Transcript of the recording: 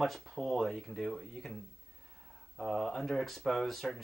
Much pull that you can do. You can underexpose certain